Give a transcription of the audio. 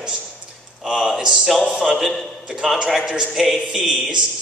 It's self-funded. The contractors pay fees.